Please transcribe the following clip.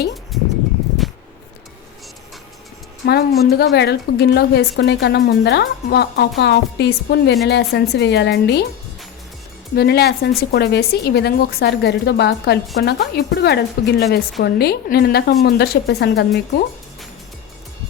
మనం ముందుగా వెడల్పు గిన్నెలో వేసుకునే కన్నా ముందర ఒక half tea spoon vanilla essence వేయాలండి. వెనిలా ఎసెన్స్ కూడా వేసి ఈ విధంగా ఒకసారి గరిటతో బాగా కలుపుకున్నాక ఇప్పుడు వెడల్పు గిన్నెలో వేసుకోండి. నేను ఇందాక ముందర చెప్పేశాను కదా మీకు.